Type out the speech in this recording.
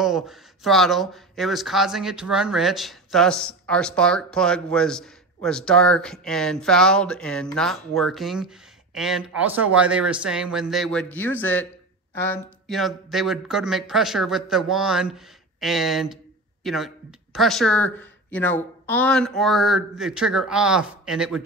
Throttle. It was causing it to run rich. Thus, our spark plug was dark and fouled and not working. And also why they were saying when they would use it, you know, they would go to make pressure with the wand and, you know, pressure, you know, on or the trigger off, and it would